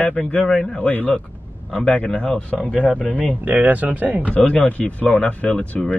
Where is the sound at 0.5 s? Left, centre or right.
Centre.